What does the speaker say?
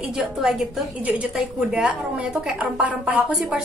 Hijau tua gitu, hijau-hijau tai kuda. Aromanya tuh kayak rempah-rempah. Aku sih.